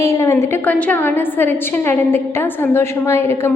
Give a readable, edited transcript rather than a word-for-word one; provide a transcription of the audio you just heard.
வந்துட்டு கொஞ்சம் அனுசரித்து நடந்துக்கிட்டால் சந்தோஷமாக இருக்க.